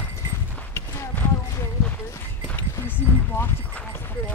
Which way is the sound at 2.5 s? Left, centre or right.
Left.